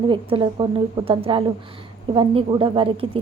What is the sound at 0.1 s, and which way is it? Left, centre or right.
A woman's voice, right.